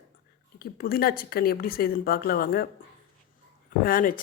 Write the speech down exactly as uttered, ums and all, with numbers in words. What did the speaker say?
இன்றைக்கி புதினா சிக்கன் எப்படி செய்யுதுன்னு பார்க்கலாம் வாங்க. ஃபேன் வச்சு.